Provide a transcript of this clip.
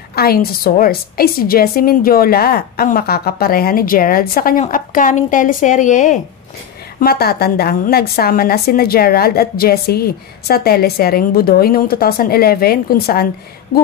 Ayon sa source, ay si Jessy Mendiola ang makakapareha ni Gerald sa kanyang upcoming teleserye. Matatandaang nagsama na sina Gerald at Jessy sa teleseryeng Budoy noong 2011 kung saan